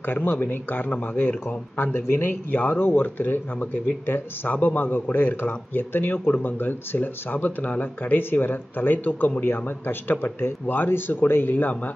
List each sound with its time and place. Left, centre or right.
0.0 s speech: left